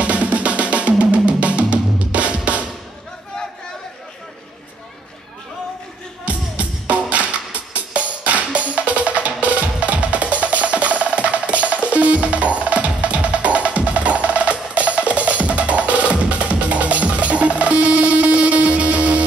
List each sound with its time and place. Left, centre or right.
0.0 s music: right
6.2 s music: right